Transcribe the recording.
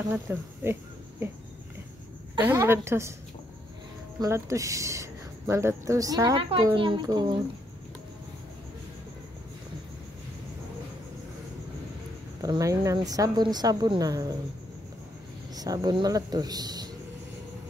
Banget tuh. Meletus. Meletus. Meletus sabunku. Permainan sabun-sabunan. Sabun meletus.